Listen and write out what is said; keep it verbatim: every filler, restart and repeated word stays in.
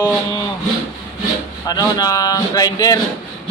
Ano ng grinder.